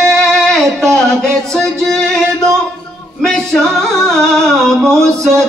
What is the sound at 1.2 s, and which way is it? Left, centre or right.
Music, centre.